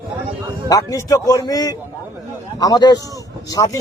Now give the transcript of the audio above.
একনিষ্ঠ কর্মী আমাদের সাথী।